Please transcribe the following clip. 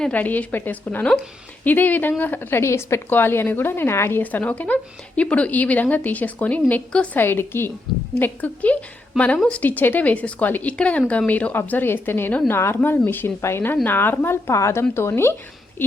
నేను రెడీ చేసి పెట్టేసుకున్నాను. ఇదే విధంగా రెడీ చేసి పెట్టుకోవాలి అని కూడా నేను యాడ్ చేస్తాను, ఓకేనా. ఇప్పుడు ఈ విధంగా తీసేసుకొని నెక్ సైడ్కి నెక్కి మనము స్టిచ్ అయితే వేసేసుకోవాలి. ఇక్కడ కనుక మీరు అబ్జర్వ్ చేస్తే నేను నార్మల్ మిషన్ పైన నార్మల్ పాదంతోని